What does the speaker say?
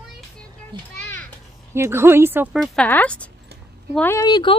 You're going super fast? Why are you going?